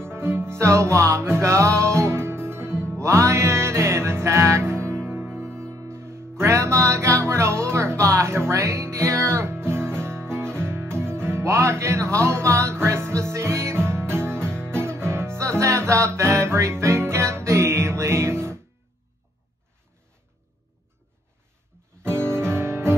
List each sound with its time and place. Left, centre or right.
0.0 s music: right
22.0 s music: right